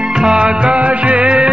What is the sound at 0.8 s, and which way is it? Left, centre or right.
Music, right.